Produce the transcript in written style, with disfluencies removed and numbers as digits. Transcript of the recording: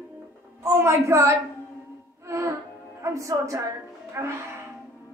Oh my god. I'm so tired.